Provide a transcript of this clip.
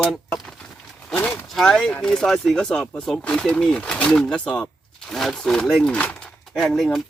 ตอนนี้ใช้บีซอย4กระสอบผสมปุ๋ยเคมี1กระสอบนะครับสูตรเร่งแป้งเร่งน้ำ